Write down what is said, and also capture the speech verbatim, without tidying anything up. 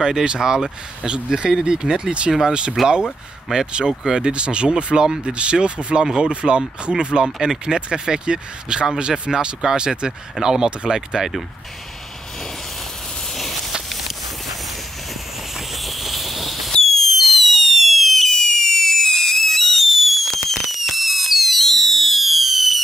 Kan je deze halen. En zo, degene die ik net liet zien waren dus de blauwe. Maar je hebt dus ook, uh, dit is dan zonder vlam, dit is zilveren vlam, rode vlam, groene vlam en een knettereffectje. Dus gaan we eens even naast elkaar zetten en allemaal tegelijkertijd doen.